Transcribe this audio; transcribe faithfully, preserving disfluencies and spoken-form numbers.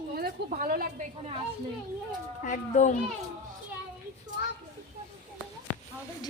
তোমাদের খুব ভালো লাগবে এখানে আসলে। একদম। আমাদের।